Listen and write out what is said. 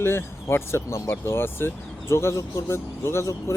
WhatsApp number দেওয়া আছে, যোগাযোগ করবেন। যোগাযোগ করে।